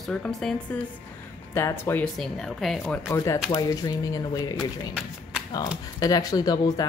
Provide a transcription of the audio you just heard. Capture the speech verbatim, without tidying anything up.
Circumstances. That's why you're seeing that, okay? Or, or that's why you're dreaming in the way that you're dreaming. Um, that actually doubles down.